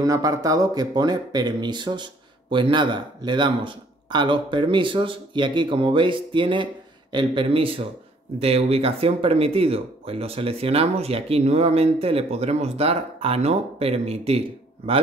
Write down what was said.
Un apartado que pone permisos. Pues nada, le damos a los permisos y aquí, como veis, tiene el permiso de ubicación permitido. Pues lo seleccionamos y aquí nuevamente le podremos dar a no permitir, ¿vale?